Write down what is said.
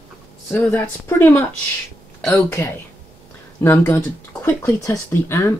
So that's pretty much okay. Now I'm going to quickly test the amp.